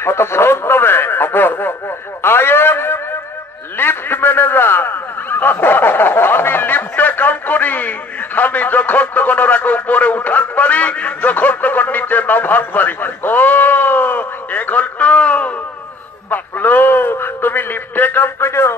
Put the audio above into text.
শোন তবে, বল। I am lift manager. আমি লিফটে কাম করি। আমি যখন তখন ওরাকে উপরে উঠাতে পারি, যখন তখন নিচে নামাতে পারি। ও এ ঘন্টু বাপলো, তুমি লিফটে কাম করো।